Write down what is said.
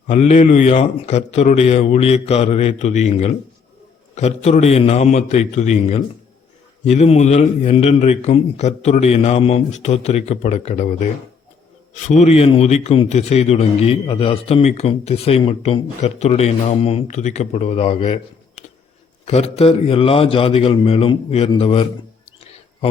அல்லேலூயா. கர்த்தருடைய ஊழியக்காரரே துதியுங்கள், கர்த்தருடைய நாமத்தை துதியுங்கள். இது முதல் என்றென்றைக்கும் கர்த்தருடைய நாமம் ஸ்தோத்தரிக்கப்பட கடவது. சூரியன் உதிக்கும் திசை தொடங்கி அது அஸ்தமிக்கும் திசை மட்டும் கர்த்தருடைய நாமம் துதிக்கப்படுவதாக. கர்த்தர் எல்லா ஜாதிகள் மேலும் உயர்ந்தவர்.